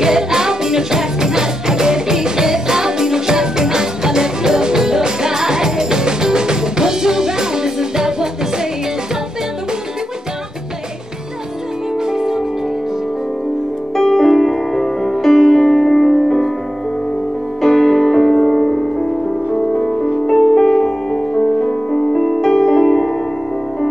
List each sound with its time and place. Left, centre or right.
0.0 s music: centre
12.0 s music: centre
13.9 s music: centre
17.6 s music: centre